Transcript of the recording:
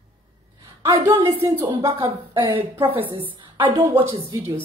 I don't listen to Mbaka prophecies. I don't watch his videos.